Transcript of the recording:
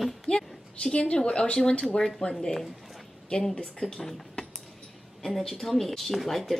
Yeah, she came to work, or she went to work one day getting this cookie. And then she told me she liked it.